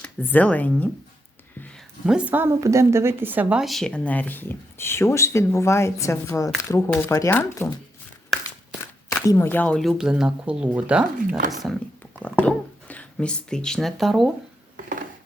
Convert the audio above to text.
Зелені. Ми з вами будемо дивитися ваші енергії. Що ж відбувається в другого варіанту? І моя улюблена колода. Зараз я її покладу. Містичне таро.